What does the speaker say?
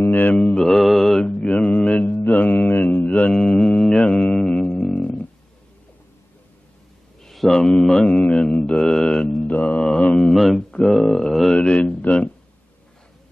Bhagamidaṃ janyam samang dhammakaridaṃ.